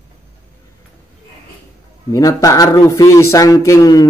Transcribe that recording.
Minat ta'arrufi saking.